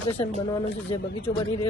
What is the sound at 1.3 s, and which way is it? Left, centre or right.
Speech, centre.